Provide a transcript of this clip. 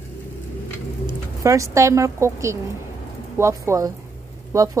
First timer cooking waffle. Waffle.